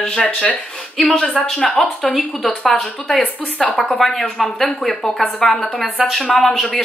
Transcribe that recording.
Rzeczy. I może zacznę od toniku do twarzy. Tutaj jest puste opakowanie, już Wam w demku je pokazywałam, natomiast zatrzymałam, żeby